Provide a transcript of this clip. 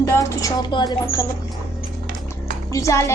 4-3 oldu, hadi bakalım. Güzel.